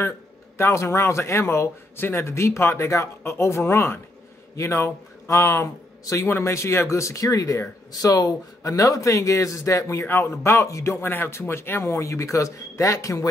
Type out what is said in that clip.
100,000 rounds of ammo sitting at the depot that got overrun, you know. So you want to make sure you have good security there. So another thing is that when you're out and about, you don't want to have too much ammo on you because that can weigh.